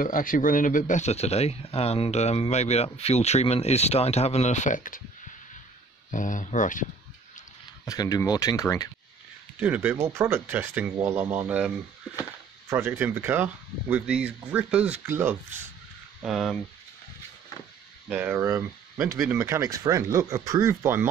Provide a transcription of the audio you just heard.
Actually running a bit better today, and maybe that fuel treatment is starting to have an effect. Right, let's go and do more tinkering. Doing a bit more product testing while I'm on Project Invacar with these Grippers gloves. They're meant to be the mechanic's friend. Look, approved by